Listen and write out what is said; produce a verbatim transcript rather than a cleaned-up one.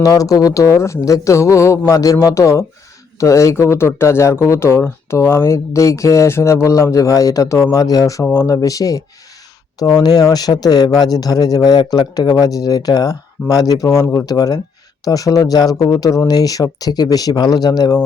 নর কবুতর দেখতে হুবহু মাদির মতো। তো এই কবুতরটা যার কবুতর, তো আমি দেখে শুনে বললাম যে ভাই এটা তো মাদি হওয়ার সম্ভাবনা বেশি। তো উনি আমার সাথে বাজি ধরে যে ভাই এক লাখ টাকা বাজি, এটা মাদি প্রমাণ করতে পারেন। তো আসলে যার কবুতর উনি সব থেকে বেশি ভালো জানে এবং।